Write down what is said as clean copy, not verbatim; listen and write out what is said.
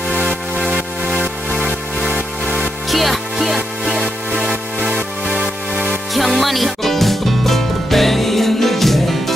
Yeah. Young Money. Benny and the Jets.